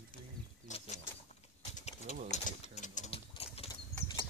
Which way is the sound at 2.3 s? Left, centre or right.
Left.